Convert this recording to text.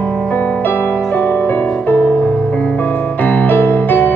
(no speech)